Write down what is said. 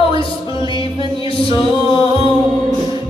Always believe in your soul.